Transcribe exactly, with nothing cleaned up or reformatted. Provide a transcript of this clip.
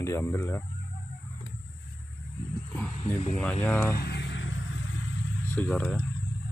Diambil ya. Ini bunganya segar ya.